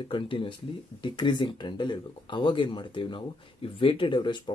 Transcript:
Continuously decreasing ಟ್ರೆಂಡಲ್ಲಿ ಇರಬೇಕು. ಅವಾಗ ಏನು ಮಾಡ್ತೀವಿ ನಾವು? ಈ ವೇಟೆಡ್ ಅವರೇಜ್.